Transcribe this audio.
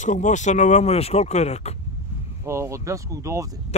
Belskog mosta na ovamo još koliko je rekao? Od Belskog do ovde.